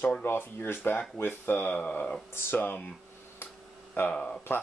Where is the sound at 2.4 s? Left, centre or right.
Left.